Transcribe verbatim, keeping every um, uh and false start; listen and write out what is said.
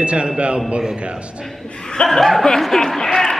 Tannenbaum MuggleCast.